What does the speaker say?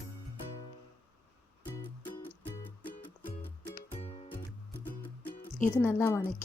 இது நல்லா வணக்கி.